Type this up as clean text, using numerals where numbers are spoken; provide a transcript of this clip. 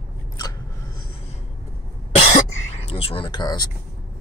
Let's run a Costco.